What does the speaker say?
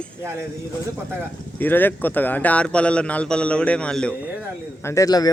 లేదు, ఈ రోజు కొత్తగా. ఈ రోజే కొత్తగా. అంటే ఆరు పళ్ళలో నాలుగు పళ్ళలో కూడా ఏం ఆడలేవు. ఏం లేదు. అంటే ఇట్లా.